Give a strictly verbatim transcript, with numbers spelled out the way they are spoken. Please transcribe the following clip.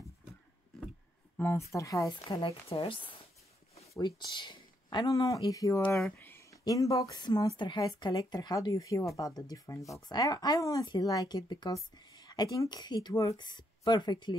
Monster High collectors, which I don't know if you are inbox Monster High collector, how do you feel about the different box? I, I honestly like it because I think it works perfectly.